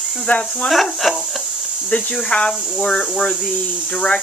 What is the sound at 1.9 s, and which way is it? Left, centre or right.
Speech, left.